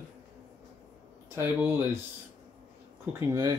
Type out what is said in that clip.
Table, there's cooking there.